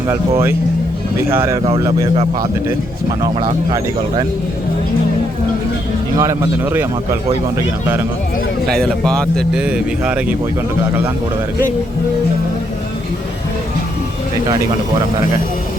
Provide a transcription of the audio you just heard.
நாங்கள் போய் விகார உள்ள போயிருக்கா பார்த்துட்டு சும்மா நார்மலாக காட்டிக்கொள்கிறேன். இங்காலும் வந்து நிறைய மக்கள் போய் கொண்டிருக்கிறோம் பாருங்க. நான் இதில் பார்த்துட்டு விகாரைக்கு போய் கொண்டிருக்கிறார்கள் தான் கூட இருக்கு. இதை காட்டி கொண்டு போகிறேன் பாருங்க.